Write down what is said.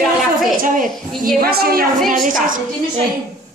La fe. Y llevaba una cesta.